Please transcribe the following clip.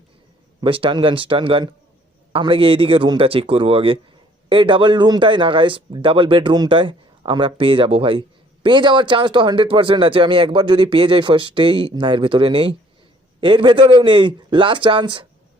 ভাই, স্টান গান, স্টান গান। আমরা গিয়ে এইদিকে রুমটা চেক করবো আগে। এই ডাবল রুমটায় না গাইস, ডাবল বেডরুমটায় আমরা পেয়ে যাবো ভাই। পেয়ে যাওয়ার চান্স তো 100% আছে। আমি একবার যদি পেয়ে যাই ফার্স্টেই। না, এর ভেতরে নেই, এর ভেতরেও নেই। Last chance.